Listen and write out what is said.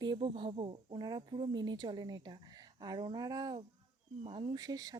দেবো ভব, ওনারা পুরো মেনে চলেন এটা। আর ওনারা মানুষের সাথে।